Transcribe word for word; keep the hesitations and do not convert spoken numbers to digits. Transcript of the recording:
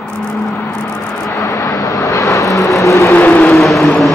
(no speech)